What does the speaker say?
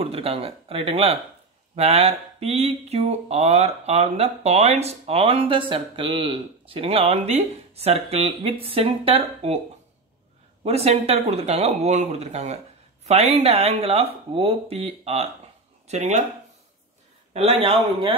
கொடுத்துருக்காங்க, ரைட்டுங்களா? Where PQR are the points on the circle, சரிங்களா? On the circle with centre O. ஒரு centre கொடுத்துருக்காங்க, ஓன்னு கொடுத்துருக்காங்க. Find angle of OPR, சரிங்களா? நல்லா ஞாபகம்.